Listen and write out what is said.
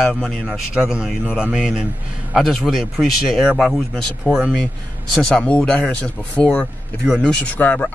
Have money and are struggling, you know what I mean? And I just really appreciate everybody who's been supporting me since I moved out here, since before. If you're a new subscriber,